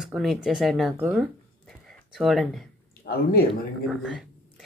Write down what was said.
ఇచ్చేసాడు నాకు. చూడండి.